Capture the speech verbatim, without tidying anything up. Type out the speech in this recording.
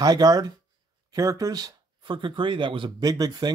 High Guard characters for Kukri. That was a big, big thing.